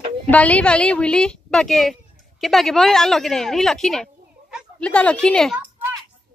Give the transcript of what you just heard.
ဘၣ်လံ ဘၣ်လံ ဝံၤလံ ဘၣ်က့ၤ က့ၤဘၣ်က့ၤဘီလၢအလီၢ်က့ၤန့ၣ် ဟံးလီၢ်ခံန့ၣ် လၢတၢ်လီၢ်ခံန့ၣ်.